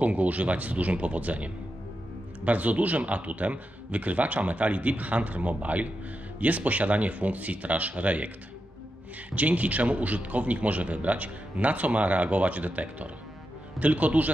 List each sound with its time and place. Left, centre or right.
0.0 s a man's voice: right
9.3 s a man's voice: right